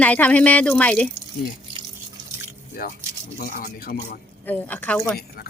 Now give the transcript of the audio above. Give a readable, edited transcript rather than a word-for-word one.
ไหนทำให้แม่ดูใหม่ดิ นี่ เดี๋ยวมันต้องเอาอันนี้เข้ามาก่อน เออเอาเขาก่อน นี่แล้ว